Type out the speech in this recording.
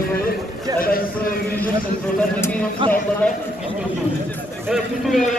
Hemen sıraya gireceksiniz. Buradan hediyenizi almadan gitmiyorsunuz. Evet, bütün.